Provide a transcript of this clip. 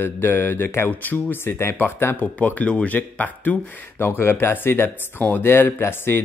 De caoutchouc, c'est important pour pas que l'eau gicle partout. Donc, replacer la petite rondelle, placer.